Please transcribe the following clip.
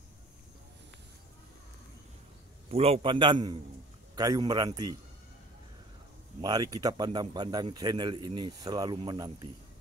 Pulau Pandan, Kayu Meranti. Mari kita pandang-pandang channel ini selalu menanti.